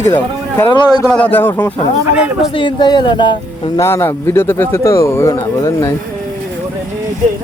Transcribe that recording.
দাও খেলার ওই কোনা দাও, দেখো সমস্যা নাই। না না, ভিডিওতে পেছে তো হবে না, বোঝেন নাই।